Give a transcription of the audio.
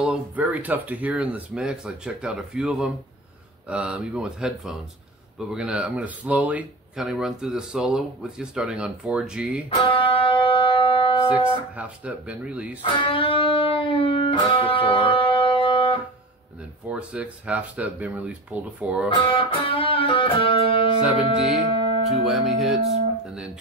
Very tough to hear in this mix. I checked out a few of them, even with headphones. But I'm gonna slowly kind of run through this solo with you, starting on 4G, 6 half step bend release, back to 4, and then 4, 6 half step bend release, pull to 4, 7D, 2 whammy hits, and then